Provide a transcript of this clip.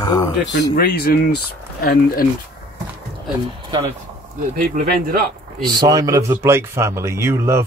All different reasons and kind of that people have ended up in Simon of the Blake family, you love